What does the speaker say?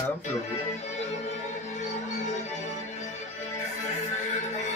I'm feeling.